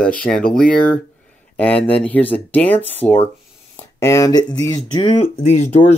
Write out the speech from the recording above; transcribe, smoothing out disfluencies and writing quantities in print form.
The chandelier, and then here's a dance floor. And these doors